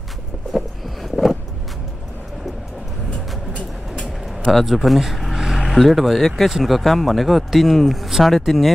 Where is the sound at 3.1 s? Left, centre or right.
Left.